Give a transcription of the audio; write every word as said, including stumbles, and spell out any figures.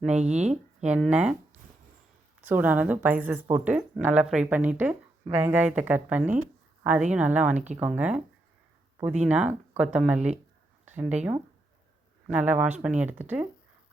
நெய், எண்ணெய் சூடானதும் ஸ்பைசஸ் போட்டு நல்லா ஃப்ரை பண்ணிவிட்டு வெங்காயத்தை கட் பண்ணி அதையும் நல்லா வணக்கிக்கோங்க. புதினா, கொத்தமல்லி ரெண்டையும் நல்லா வாஷ் பண்ணி எடுத்துகிட்டு.